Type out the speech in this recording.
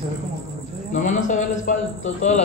Nomás no se ve la espalda, toda la.